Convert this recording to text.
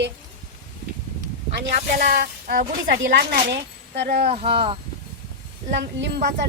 आणि आपल्याला गुढीसाठी लागणार आहे तर हा लिंबाचा.